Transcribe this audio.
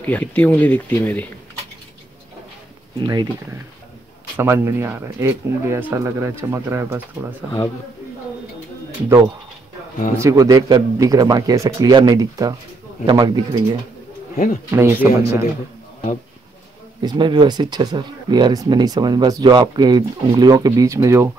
कितनी उंगली दिखती है मेरी? नहीं दिख रहा है, समझ में नहीं आ रहा है। एक उंगली ऐसा लग रहा है चमक रहा है बस थोड़ा सा। अब दो। हाँ। उसी को देख कर दिख रहा है, बाकी ऐसा क्लियर नहीं दिखता। चमक दिख रही है, है ना? नहीं समझ में आ रहा। देखो अब इसमें भी वैसे अच्छा सर, क्लियर इसमें नहीं समझ, बस जो आपके उंगलियों के बीच में जो।